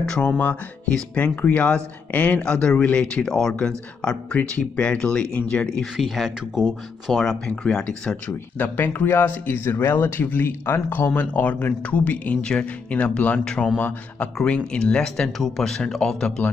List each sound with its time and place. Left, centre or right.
0.0 s speech: centre
0.3 s speech: left
5.9 s speech: centre
7.4 s speech: centre
8.3 s speech: left; by 16.4 s centre